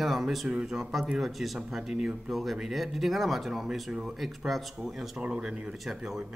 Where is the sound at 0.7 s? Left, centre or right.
Centre.